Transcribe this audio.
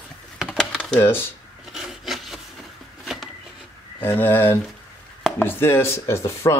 This, and then use this as the front.